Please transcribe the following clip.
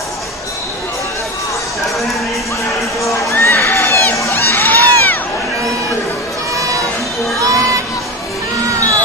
7 and 8th grade boys, 102, 114.